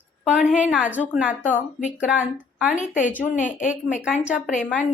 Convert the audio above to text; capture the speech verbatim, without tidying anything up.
पण हे नाजूक नातं विक्रांत आणि तेजूने एकमेकांच्या प्रेमाने.